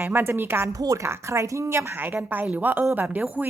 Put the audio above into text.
มันจะมีการพูดค่ะ ใครที่เงียบหายกันไปหรือว่าเออแบบเดี๋ยวคุย